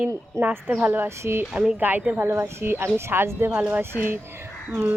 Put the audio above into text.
নাচতে ভালোবাসি, আমি গাইতে ভালোবাসি, আমি সাজতে ভালোবাসি।